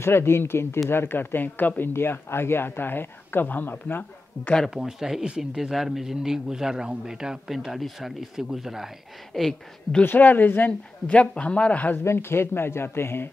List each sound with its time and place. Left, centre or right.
0.0 s speech: left
4.6 s speech: centre
10.0 s speech: left
12.0 s speech: left